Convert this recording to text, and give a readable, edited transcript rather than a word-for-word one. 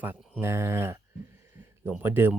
ฝักงา หลวงพ่อเดิม